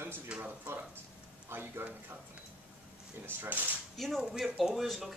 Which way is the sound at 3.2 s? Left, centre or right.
Right.